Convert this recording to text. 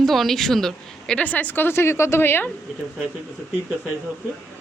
কিন্তু অনেক সুন্দর। এটা সাইজ কত থেকে কত ভাইয়া? এটা সাইজ হইতেছে তিনটা সাইজ হবে।